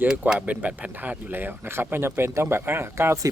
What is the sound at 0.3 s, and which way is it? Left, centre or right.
Speech, centre.